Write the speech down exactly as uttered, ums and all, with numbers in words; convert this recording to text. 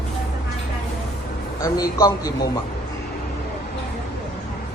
สบายใจเลย อ่ะมีกล้องกี่มุมอ่ะ